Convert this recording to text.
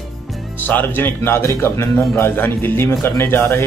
सार्वजनिक नागरिक अभिनंदन राजधानी दिल्ली में करने जा रहे।